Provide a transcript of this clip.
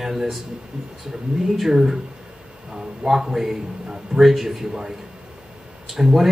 And this sort of major walkway bridge, if you like. And what